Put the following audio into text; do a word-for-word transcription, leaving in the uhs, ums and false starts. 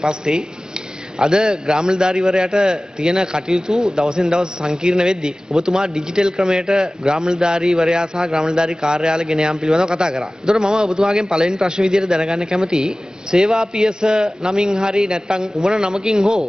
පස්සේ අද ග්‍රාම නිලධාරීවරයාට තියෙන කටයුතු දවසින් දවස සංකීර්ණ වෙද්දී ඔබතුමා ඩිජිටල් ක්‍රමයට ග්‍රාම නිලධාරීවරයා සහ ග්‍රාම නිලධාරී කාර්යාල ගෙන යාම පිළිබඳව කතා කරා. එතකොට මම ඔබතුමාගෙන් පළවෙනි ප්‍රශ්න විදිහට දැනගන්න කැමතියි, සේවා පියස නමින් හරි නැත්නම් කුමන නමකින් හෝ.